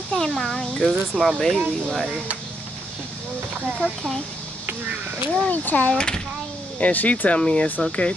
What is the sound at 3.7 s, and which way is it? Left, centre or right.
Speech, centre.